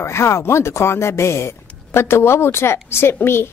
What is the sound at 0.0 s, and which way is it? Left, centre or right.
A woman's voice, left.